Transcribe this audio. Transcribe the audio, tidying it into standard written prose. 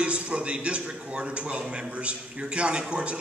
For the district court are 12 members. Your county court's at